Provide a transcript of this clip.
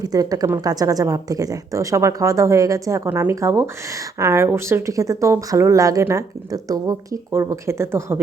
ভিতরে একটা কেমন কাঁচা কাঁচা ভাব থেকে যায়। তো সবার খাওয়া দাওয়া হয়ে গেছে, এখন আমি খাবো। আর ওটসের রুটি খেতে তো ভালো লাগে না, কিন্তু তবুও কী করবো, খেতে তো হবে।